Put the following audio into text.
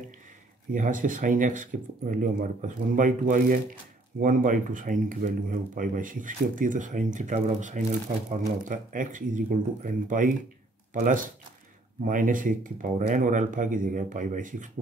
यहाँ से sine x की वैल्यू हमारे पास 1/2 आई है, 1/2 साइन की वैल्यू है वो पाई बाई 6 की होती है। तो साइन थीटा बराबर sine alpha formula होता है x is equal to n pi plus minus 1 की पावर एन और अल्फा की जगह पाई बाई 6।